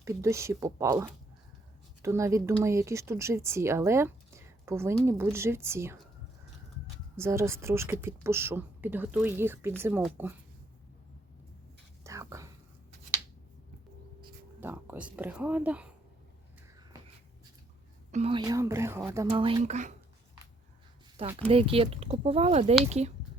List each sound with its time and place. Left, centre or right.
0.0 s speech: centre
7.2 s speech: centre
12.0 s whispering: centre
14.6 s speech: centre
18.1 s speech: right
21.2 s speech: centre